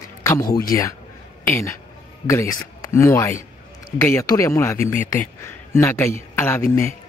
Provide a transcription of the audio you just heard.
Kamũhunjia and Grace Mwai. Ngai atũrĩa mũrathimĩte na Ngai arathime.